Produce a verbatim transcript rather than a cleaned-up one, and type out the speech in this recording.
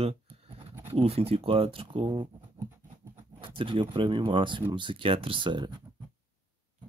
O vinte e quatro com que teria o prémio máximo. Vamos aqui à terceira.